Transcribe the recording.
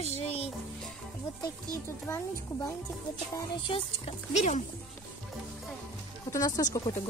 Жить. Вот такие тут ванночку, бантик, вот такая расчесочка. Берем. Вот у нас тоже какой-то.